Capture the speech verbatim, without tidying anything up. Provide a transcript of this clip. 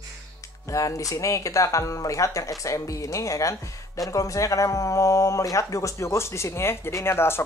Dan di sini kita akan melihat yang X M B ini ya kan. Dan kalau misalnya kalian mau melihat jurus-jurus di sini ya, jadi ini adalah.